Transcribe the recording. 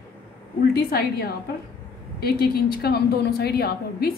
उल्टी साइड यहाँ पर 1-1 इंच का हम दोनों साइड यहाँ पर भी।